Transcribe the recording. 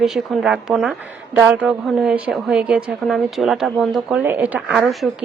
বেশিক্ষণ রাখবো না। ডালটাও ঘন হয়ে গিয়েছে। এখন আমি চুলাটা বন্ধ করলে এটা আরও শুকিয়ে।